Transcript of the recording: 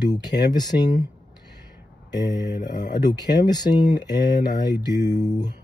Do canvassing, and I do canvassing, and I do